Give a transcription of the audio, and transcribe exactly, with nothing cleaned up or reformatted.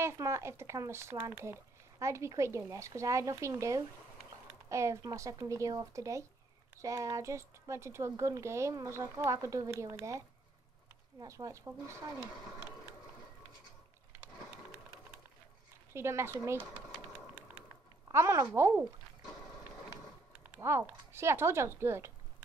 If my if the camera's slanted, I had to be quick doing this because I had nothing to do of my second video of today. So I just went into a gun game and was like, oh, I could do a video with there. And that's why it's probably slanted. So you don't mess with me. I'm on a roll. Wow. See, I told you I was good.